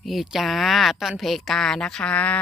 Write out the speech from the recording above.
นี่จ้าต้นเพกานะคะ